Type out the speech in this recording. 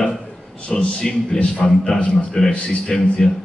Son simples fantasmas de la existencia.